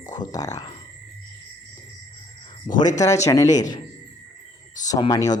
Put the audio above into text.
তারা। ভোরের তারা চ্যানেলের সম্মানীয়।